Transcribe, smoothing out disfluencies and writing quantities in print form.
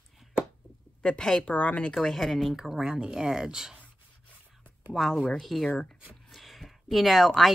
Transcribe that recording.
The paper, I'm going to go ahead and ink around the edge while we're here. You know, I